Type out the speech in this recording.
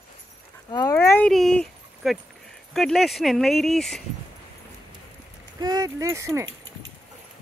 Alrighty. Good listening, ladies. Good listening.